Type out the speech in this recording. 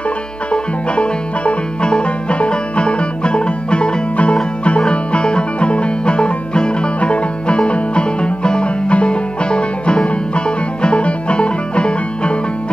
(no speech)